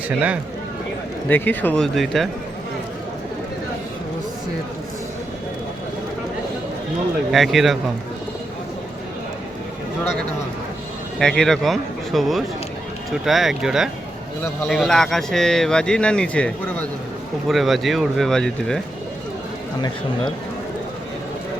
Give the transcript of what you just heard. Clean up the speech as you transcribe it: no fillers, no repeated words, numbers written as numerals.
না দেখি সবুজ দুইটা একই রকম, জোড়া কেটে হবে। একই রকম সবুজ চুটা এক জোড়া। এগুলো ভালো। এগুলো আকাশে বাজি না নিচে? উপরে বাজে। উপরে বাজি, উড়বে বাজি দিবে। অনেক সুন্দর।